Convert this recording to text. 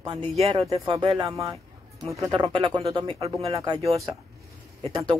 Pandilleros de favela, mai. Muy pronto a romperla con todo mi álbum en la callosa. Es tanto.